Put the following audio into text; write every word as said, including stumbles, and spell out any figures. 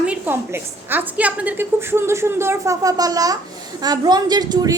আমির complex. আজকে আপনাদেরকে খুব সুন্দর সুন্দর ফাফা বালা, ব্রোঞ্জের চুড়ি।